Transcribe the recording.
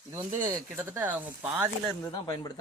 இது வந்து கிட்டத்தட்ட அவங்க பாதியில இருந்து தான் பயன்படுத்த.